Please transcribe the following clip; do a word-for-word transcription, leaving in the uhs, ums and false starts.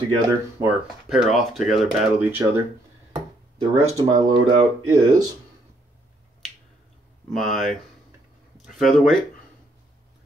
Together, or pair off together, battle each other. The rest of my loadout is my featherweight.